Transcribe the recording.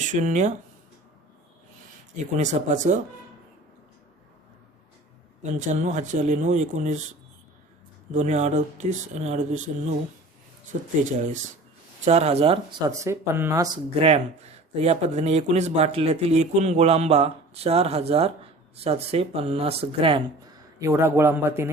0, 19 5 95, हातचाले 9, 19 दोन्ही 38 आणि 38 9 47, 4750 ग्रॅम. तर या पद्धतीने 19 बाटल्यातील एकूण गुळांबा 4750 ग्रॅम एवढा गुळांबा तिने.